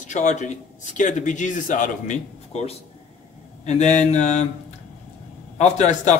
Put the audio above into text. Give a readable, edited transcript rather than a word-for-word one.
Charger. It scared the bejesus out of me, of course. And then after I stopped